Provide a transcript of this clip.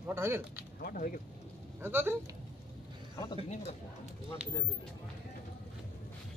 আমারটা হয়ে গেল? আমারটা হয়ে গেল। হ্যাঁ, তাড়াতাড়ি। আমার তো দিনের। তোমার দিনের।